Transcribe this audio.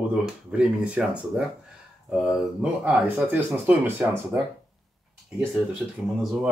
Поводу времени сеанса, да. Ну, и, соответственно, стоимость сеанса, да. Если это все-таки мы называем.